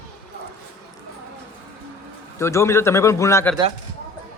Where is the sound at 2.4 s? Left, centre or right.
Centre.